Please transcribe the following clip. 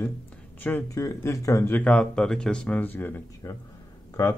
Çünkü ilk önce kağıtları kesmeniz gerekiyor. Kağıt.